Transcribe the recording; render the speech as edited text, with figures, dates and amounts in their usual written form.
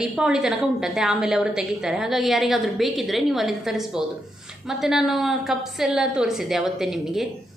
ದೀಪಾವಳಿ ತನಕ ಉಂಟಂತೆ, ಆಮೇಲೆ ಅವರು ತೆಗಿತಾರೆ. ಹಾಗಾಗಿ ಯಾರಿಗಾದರೂ ಬೇಕಿದ್ದರೆ ನೀವು ಅಲ್ಲಿಂದ ತರಿಸ್ಬೋದು. ಮತ್ತು ನಾನು ಕಪ್ಸ್ ಎಲ್ಲ ತೋರಿಸಿದ್ದೆ ಅವತ್ತೇ ನಿಮಗೆ.